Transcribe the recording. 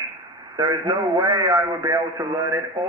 There is no way I would be able to learn it.